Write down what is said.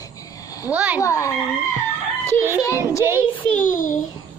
One. One. Casey and JC.